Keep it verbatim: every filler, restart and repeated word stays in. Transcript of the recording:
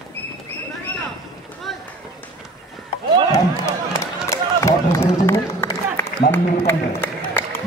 ഷോട്ടിന് ശ്രമിച്ചെങ്കിലും നല്ലൊരു പന്ത്.